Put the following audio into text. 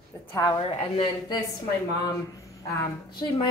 The tower. And then this, my mom, actually my